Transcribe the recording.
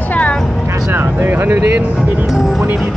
Cash out. Cash out. 300 in, 80, 180.